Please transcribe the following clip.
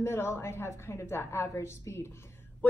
Middle, I'd have kind of that average speed.